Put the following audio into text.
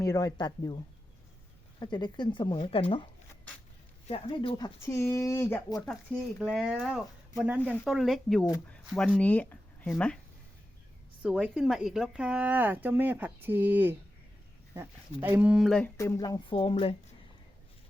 มีรอยตัดอยู่ ก็จะได้ขึ้นเสมอกันเนาะ จะให้ดูผักชี อย่าอวดผักชีอีกแล้ว วันนั้นยังต้นเล็กอยู่ วันนี้เห็นไหม สวยขึ้นมาอีกแล้วค่ะ เจ้าแม่ผักชี นะเต็มเลย เต็มลังโฟมเลย